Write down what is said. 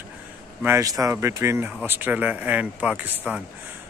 Match था between Australia and Pakistan.